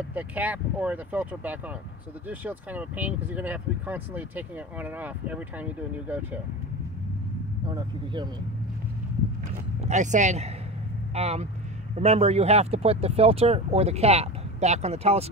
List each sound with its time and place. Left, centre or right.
0.1 s speech: centre
7.7 s speech: centre
9.8 s speech: right